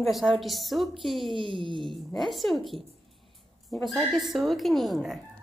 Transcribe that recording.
Aniversário de Suki, né, Suki? Aniversário de Suki, Nina.